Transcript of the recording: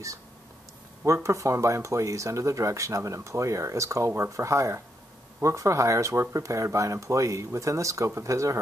Work performed by employees under the direction of an employer is called work for hire. Work for hire is work prepared by an employee within the scope of his or her